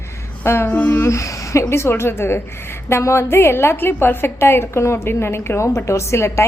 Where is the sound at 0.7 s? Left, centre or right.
Left.